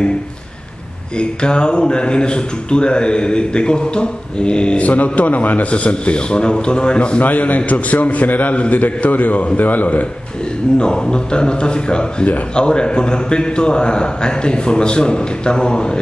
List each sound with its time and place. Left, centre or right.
1.1 s speech: left
4.8 s a man's voice: left
5.7 s speech: left
7.2 s a man's voice: left
10.8 s speech: left